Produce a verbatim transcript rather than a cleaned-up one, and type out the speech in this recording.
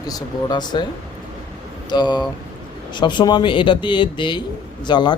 কিছু বোর্ড আছে। তো সবসময় আমি এটা দিয়ে দেই জ্বালা।